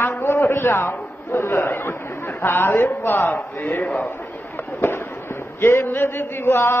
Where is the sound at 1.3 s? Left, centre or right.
Left.